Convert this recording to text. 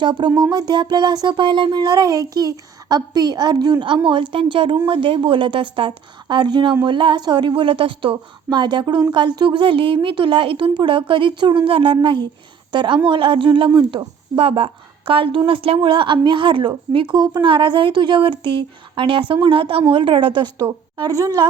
प्रोमोमध्ये आपल्याला असं पाहायला मिळणार आहे की अप्पी, अर्जुन, अमोल त्यांच्या रूममध्ये बोलत असतात. अर्जुन अमोलला सॉरी बोलत असतो, माझ्याकडून काल चूक झाली, मी तुला इथून पुढं कधीच सोडून जाणार नाही. तर अमोल अर्जुनला म्हणतो, बाबा काल तू नसल्यामुळं आम्ही हारलो, मी खूप नाराज आहे तुझ्यावरती. आणि असं म्हणत अमोल रडत असतो. अर्जुनला.